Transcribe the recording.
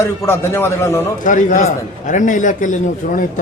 ಕೂಡ ಧನ್ಯವಾದಗಳನ್ನು ನಾನು ಸರ್, ಈಗ ತಿಳಿಸ್ತೇನೆ. ಅರಣ್ಯ ಇಲಾಖೆಯಲ್ಲಿ ನೀವು ಚುನಾವಣೆ.